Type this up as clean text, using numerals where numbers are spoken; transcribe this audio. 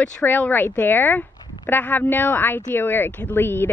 A trail right there, but I have no idea where it could lead.